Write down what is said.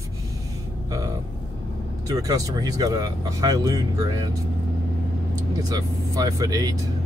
To a customer. He's got a Hailun Grand. I think it's a 5'8".